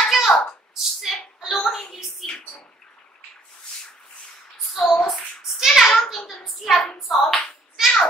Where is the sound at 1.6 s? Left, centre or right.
Centre.